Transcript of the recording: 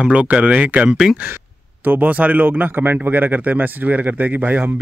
हम लोग कर रहे हैं कैंपिंग। तो बहुत सारे लोग ना कमेंट वगैरह करते हैं, मैसेज वगैरह करते हैं कि भाई हम।